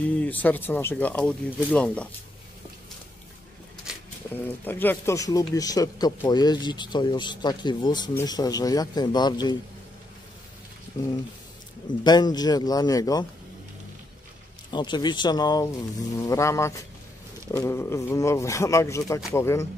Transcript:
Serce naszego Audi wygląda. Także jak ktoś lubi szybko pojeździć, to już taki wóz myślę, że jak najbardziej będzie dla niego. Oczywiście no, w ramach, że tak powiem,